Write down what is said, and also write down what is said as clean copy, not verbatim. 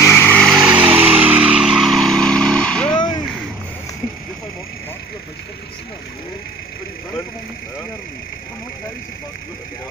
Hey! Dit my maak die bak oop, hy skrik ek sien hom. Vir die wind kom hom nie te keer nie. Kom maak hy se bak oop.